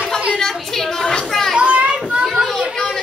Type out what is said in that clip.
Coming up team on Friday. You know, down.